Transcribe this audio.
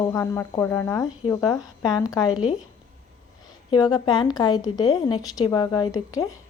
On ಮಾಡ್ಕೊಳ್ಳೋಣ. ಇವಾಗ PAN ಕಾಯಲಿ. ಇವಾಗ ಪ್ಯಾನ್ ಕಾಯ್ದಿದೆ. ನೆಕ್ಸ್ಟ್ ಇವಾಗ ಇದಕ್ಕೆ.